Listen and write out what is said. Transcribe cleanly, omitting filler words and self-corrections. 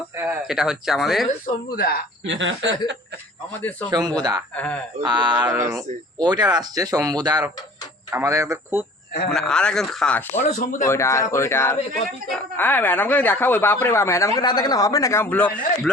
সেটা হচ্ছে আমাদের শম্ভুদা, আমাদের শম্ভুদা। হ্যাঁ। আর ওইটার আসছে শম্ভুদার, আমাদের একদম খুব মানে আর একদম খাস। বলো শম্ভুদা। ওইটা। হ্যাঁ, ম্যাডামকে দেখাবো। বাপরে বাপ, ম্যাডামকে না দেখালে হবে না, কারণ।